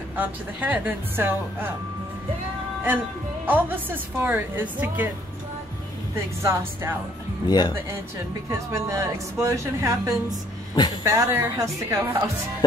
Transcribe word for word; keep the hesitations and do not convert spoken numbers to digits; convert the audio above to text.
Onto the head, and so, um, and all this is for is to get the exhaust out Yeah. of the engine, because when the explosion happens, the bad air has to go out.